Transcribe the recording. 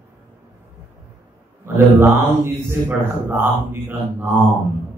मतलब राम जी से बड़ा राम जी का नाम।